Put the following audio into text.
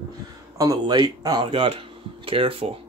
On the light. Oh god. Careful.